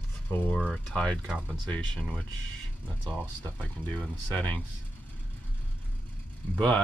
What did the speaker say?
For tide compensation, which that's all stuff I can do in the settings. But